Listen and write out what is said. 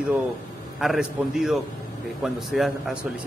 Ha respondido cuando se ha solicitado.